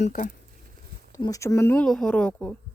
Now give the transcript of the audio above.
Тому що минулого року.